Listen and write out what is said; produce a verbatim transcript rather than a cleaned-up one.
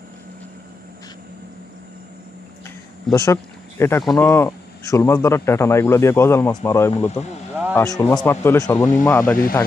দর্শক, এটা কোনো শোল মাছ ধরার টেটা না, এগুলো দিয়ে গজাল মাছ মারা হয় মূলত। আর শোল মাছ মারতে হলে সর্বনিম্ন আধা কেজি থাকা।